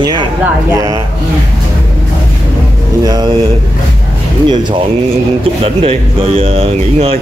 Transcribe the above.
Nha. Rồi, dạ. Cũng như soạn chút đỉnh đi rồi nghỉ ngơi.